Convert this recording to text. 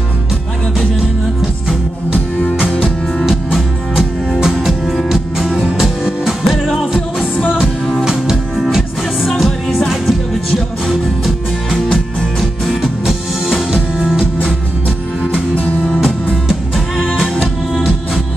Like a vision in a crystal ball. Let it all fill with smoke. Is this somebody's idea of a joke? Land.